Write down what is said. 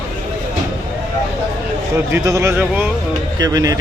তো দ্বিতীয় তলা যাবো, কেবিন।